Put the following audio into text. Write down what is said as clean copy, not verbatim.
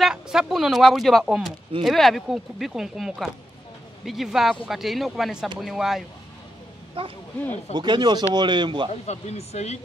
Sabbuuni ono wa bulijjo ba Omo, ebyoya bikunkumuka bigivaako, kati erina okuba ne sabbuuni waayo. Bukenya osobola embwa.